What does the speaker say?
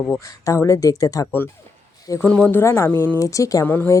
তাহলে দেখতে থাকুন। দেখুন বন্ধুরা, নামিয়ে নিয়েছি, কেমন হয়েছে।